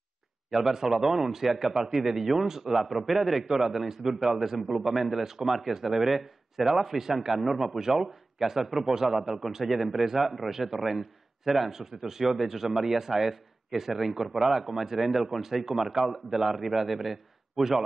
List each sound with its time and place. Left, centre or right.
0.5 s a man's voice: centre
5.2 s a man's voice: centre
5.5 s a man's voice: centre
9.1 s a man's voice: centre